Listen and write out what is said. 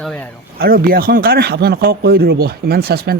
আৰু বিয়াখন কাৰ আপোনালোকক কৈ দিওঁ, ৰ'ব, ইমান ছাছপেঞ্চ।